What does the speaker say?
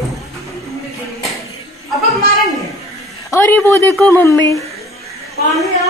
अब मारेंगे। अरे वो देखो मम्मी। पानी।